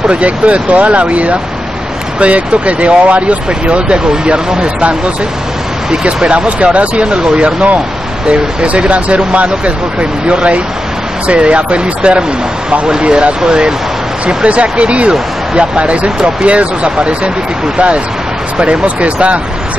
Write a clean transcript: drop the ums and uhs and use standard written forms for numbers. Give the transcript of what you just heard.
Proyecto de toda la vida, un proyecto que lleva varios periodos de gobierno gestándose y que esperamos que ahora sí en el gobierno de ese gran ser humano que es Jorge Emilio Rey se dé a feliz término bajo el liderazgo de él. Siempre se ha querido y aparecen tropiezos, aparecen dificultades. Esperemos que esta